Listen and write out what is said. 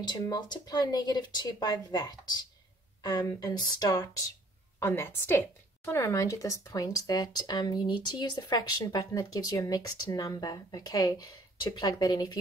To multiply negative 2 by that and start on that step. I want to remind you at this point that you need to use the fraction button that gives you a mixed number, okay, to plug that in. If